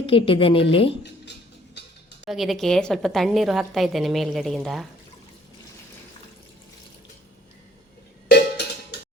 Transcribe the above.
ಇಟ್ಟಿದ್ದೇನೆ ಇಲ್ಲಿ. ಇವಾಗ ಇದಕ್ಕೆ ಸ್ವಲ್ಪ ತಣ್ಣೀರು ಹಾಕ್ತಾ ಇದ್ದೇನೆ ಮೇಲ್ಗಡೆಯಿಂದ.